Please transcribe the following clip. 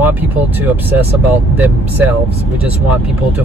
Want people to obsess about themselves. We just want people to